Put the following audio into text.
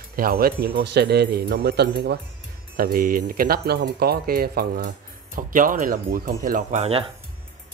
Thì hầu hết những con CD thì nó mới tinh đấy các bác, tại vì cái nắp nó không có cái phần thoát gió nên là bụi không thể lọt vào nha.